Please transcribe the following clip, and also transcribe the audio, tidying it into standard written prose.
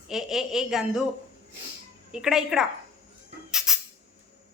ए ए ए गंधू, इकडं इकडं.